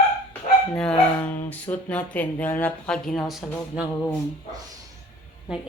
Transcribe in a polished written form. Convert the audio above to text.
Ng suit natin dahil napakaginaw sa loob ng room. Nag